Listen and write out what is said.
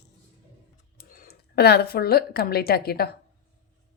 അപ്പോൾ അത് full complete ആക്കി കേട്ടോ.